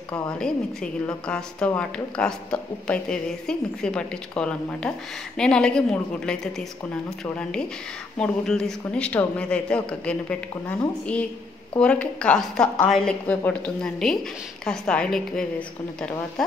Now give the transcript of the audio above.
చేసుకోవాలి. మిక్సీ గిన్నెలో కాస్త వాటర్, కాస్త ఉప్పు అయితే వేసి మిక్సీ పట్టించుకోవాలన్నమాట. నేను అలాగే 3 గుడ్లు అయితే తీసుకున్నాను. చూడండి, 3 గుడ్లు తీసుకుని స్టవ్ మీద అయితే ఒక గిన్నె పెట్టుకున్నాను. ఈ కూరకి కాస్త ఆయిల్ ఎక్కువే పడుతుందండి. కాస్త ఆయిల్ ఎక్కువే వేసుకున్న తర్వాత.